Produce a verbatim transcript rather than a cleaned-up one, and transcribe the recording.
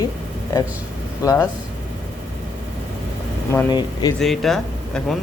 X plus, মানে এই যে এটা এখন।